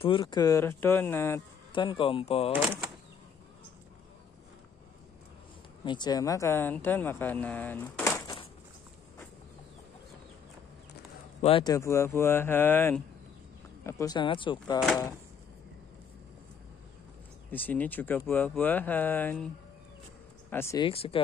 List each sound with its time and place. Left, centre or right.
0.0 s speech: centre
2.5 s speech: centre
5.9 s speech: centre
11.4 s speech: centre
17.5 s speech: centre; by 21.2 s left